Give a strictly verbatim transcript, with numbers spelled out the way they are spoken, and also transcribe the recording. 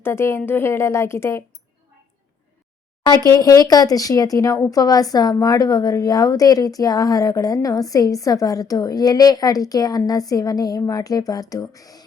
ಎಂದು ಹೇಳಲಾಗಿದೆ. ಹಾಗೆ ಏಕಾದಶಿಯ ದಿನ ಉಪವಾಸ ಮಾಡುವವರು ಯಾವುದೇ ರೀತಿಯ ಆಹಾರಗಳನ್ನು ಸೇವಿಸಬಾರದು. ಎಲೆ ಅಡಿಕೆ ಅನ್ನ ಸೇವನೆ ಮಾಡಲೇಬಾರದು.